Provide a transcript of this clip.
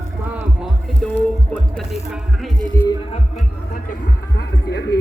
ก็ขอให้ดูกฎกติกาให้ดีๆนะครับไม่งั้นท่านจะพลาดท่าเสียที